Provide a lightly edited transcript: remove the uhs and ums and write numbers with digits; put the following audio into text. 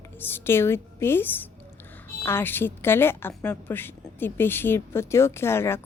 Stay with peace. আর শীতকালে আপনার প্রতিবেশীর প্রতিও খেয়াল রাখুন।